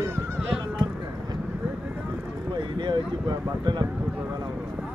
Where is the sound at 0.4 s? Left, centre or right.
Centre.